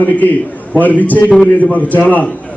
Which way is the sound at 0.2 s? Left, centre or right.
Left.